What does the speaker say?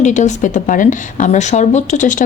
Details পেতে পারেন। আমরা সর্বোচ্চ চেষ্টা।